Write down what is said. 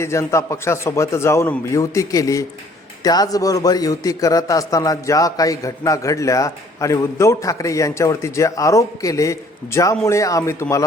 जनता पक्षासोबत जाऊन युती केली. त्याचबरोबर युती करत असताना ज्या काही घटना घडल्या आणि उद्धव ठाकरे यांच्यावरती जे आरोप केले, ज्यामुळे आम्ही तुम्हाला.